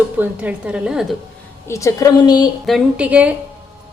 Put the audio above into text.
ಸೊಪ್ಪು ಅಂತ ಹೇಳ್ತಾರಲ್ಲ ಅದು. ಈ ಚಕ್ರಮುನಿ ದಂಟಿಗೆ.